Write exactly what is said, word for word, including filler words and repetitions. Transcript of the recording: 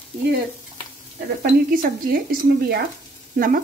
ये पनीर की सब्जी है, इसमें भी आप नमक।